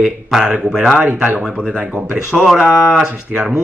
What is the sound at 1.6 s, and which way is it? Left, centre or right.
Speech, centre.